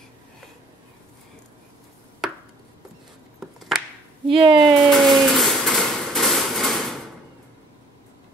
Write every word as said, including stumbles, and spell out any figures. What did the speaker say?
Yay!